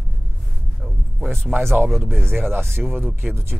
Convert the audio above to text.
Eu conheço mais a obra do Bezerra da Silva do que do